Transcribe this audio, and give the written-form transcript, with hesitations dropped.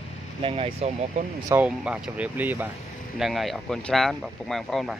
ហ្នឹងហើយសូមអរគុណសូមបាទជម្រាបលាបាទហ្នឹងហើយអរគុណច្រើនបាទពុកម៉ែបងប្អូនបាទ។